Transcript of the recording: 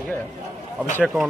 ಅಭಿಷೇಕವನ್ನು.